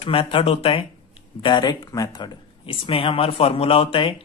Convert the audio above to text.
Method होता है direct method. इसमें हमारा फॉर्मूला होता है।